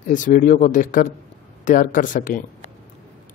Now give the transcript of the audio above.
इस वीडियो को देखकर तैयार कर सकें।